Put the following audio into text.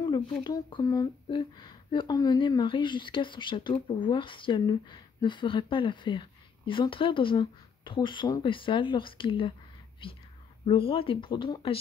Le bourdon commanda emmener Marie jusqu'à son château pour voir si elle ne ferait pas l'affaire. Ils entrèrent dans un trou sombre et sale lorsqu'il la vit. Le roi des bourdons.